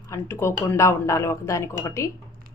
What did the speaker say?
అంటుకోకుండా ఉండాలి ఒకదానికొకటి.